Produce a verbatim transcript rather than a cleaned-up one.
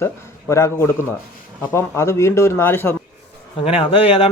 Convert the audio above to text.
ഒരാൾക്ക് കൊടുക്കുന്നത്. അപ്പം അത് വീണ്ടും ഒരു നാല് ശതമാനം. അങ്ങനെ അത് ഏതാണ്ട്.